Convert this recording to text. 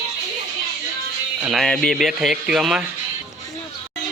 અને અહીંયા બે બેઠા એક્ટિવામાં.